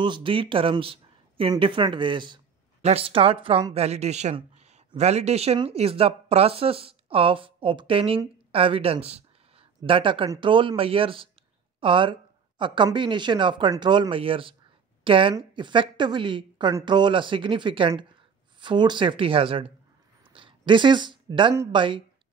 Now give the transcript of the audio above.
Use these terms in different ways. Let's start from validation. Validation is the process of obtaining evidence that a control measures or a combination of control measures can effectively control a significant food safety hazard. This is done by